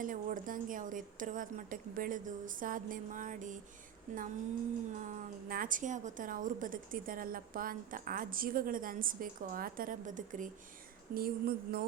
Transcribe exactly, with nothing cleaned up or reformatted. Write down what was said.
ಹೊಡ್ದಂಗೆ ಅವ್ರು ಎತ್ತರವಾದ ಮಟ್ಟಕ್ಕೆ ಬೆಳೆದು ಸಾಧನೆ ಮಾಡಿ ನಮ್ಮ ನಾಚಿಕೆ ಆಗೋ ಥರ ಅವ್ರು ಬದುಕ್ತಿದ್ದಾರಲ್ಲಪ್ಪ ಅಂತ ಆ ಜೀವಗಳ್ಗೆ ಅನ್ನಿಸ್ಬೇಕು. ಆ ಥರ ಬದುಕಿರಿ. ನಿಮಗೆ ನೋವು.